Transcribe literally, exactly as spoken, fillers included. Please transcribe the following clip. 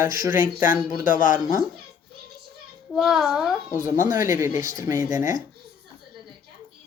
Şu renkten burada var mı? Var. O zaman öyle birleştirmeyi dene.